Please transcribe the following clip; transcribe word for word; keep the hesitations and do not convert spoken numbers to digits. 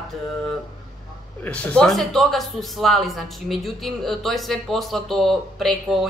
E, se Posle toga su slali, znači, međutim, to je sve poslato preko.